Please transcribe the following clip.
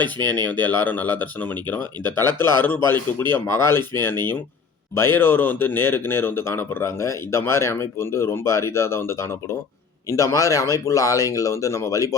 மகாலட்சுமி அன்னையை வந்து எல்லாரும் நல்லா தரிசனம் பண்ணிக்கிறோம். இந்த தலத்தில் அருள் பாலிக்கக்கூடிய மகாலட்சுமி அன்னையும் பைரவரும் வந்து நேருக்கு நேர் வந்து காணப்படுறாங்க. இந்த மாதிரி அமைப்பு வந்து ரொம்ப அரிதாக தான் வந்து காணப்படும். இந்த மாதிரி அமைப்புள்ள ஆலயங்களில் வந்து நம்ம வழிபாடு.